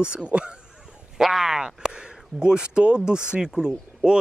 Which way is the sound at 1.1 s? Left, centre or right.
Centre.